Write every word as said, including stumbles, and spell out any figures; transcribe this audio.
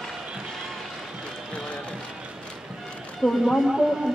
So Lompo.